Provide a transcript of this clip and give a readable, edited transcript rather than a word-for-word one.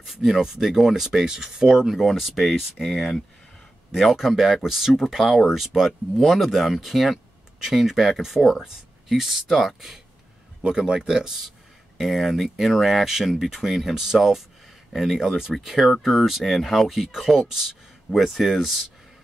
You know, they go into space. There's four of them go into space, and they all come back with superpowers, but one of them can't change back and forth. He's stuck looking like this. And the interaction between himself and the other three characters and how he copes with his